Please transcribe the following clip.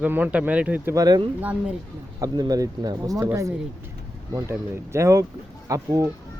মনটা ম্যারিড হইতে পারেন। না, আমি মেরিট না। আপনি ম্যারিড না, বুঝতে পারছি। মনটাই মেরিট। মনটা ম্যারিড। যাই হোক আপু।